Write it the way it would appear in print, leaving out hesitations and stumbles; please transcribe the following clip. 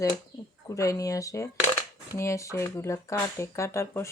কুড়াই নিয়ে আসে, নিয়ে এসে এগুলো কাটে। কাটার পর।